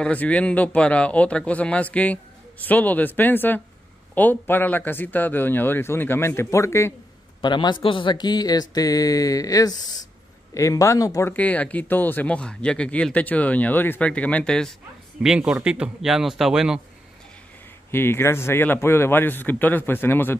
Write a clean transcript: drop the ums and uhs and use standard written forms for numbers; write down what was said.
Recibiendo para otra cosa más que solo despensa o para la casita de Doña Doris únicamente, porque para más cosas aquí es en vano, porque aquí todo se moja, ya que aquí el techo de Doña Doris prácticamente es bien cortito, ya no está bueno. Y gracias ahí al apoyo de varios suscriptores, pues tenemos el